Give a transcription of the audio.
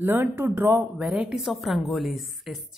Learn to draw varieties of rangolis.